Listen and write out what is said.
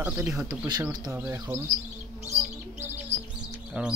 তাড়াতাড়ি হয়তো পরিষ্কার করতে হবে এখন, কারণ।